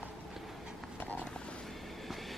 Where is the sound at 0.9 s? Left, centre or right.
Left.